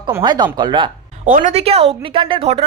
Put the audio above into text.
সক্ষম হয় দমকলরা। অন্যদিকে অগ্নিকাণ্ডের ঘটনা।